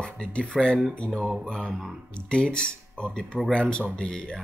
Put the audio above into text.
The different, you know, dates of the programs of the